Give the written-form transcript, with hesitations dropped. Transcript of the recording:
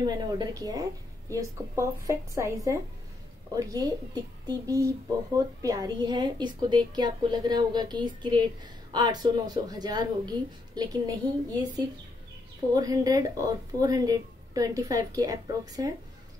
मैंने ऑर्डर किया है। ये उसको परफेक्ट साइज़ है और ये दिखती भी बहुत प्यारी है। इसको देख के आपको लग रहा होगा कि इसकी रेट 800, 900, 1000 होगी, लेकिन नहीं, ये सिर्फ 400 और 425 के अप्रोक्स है।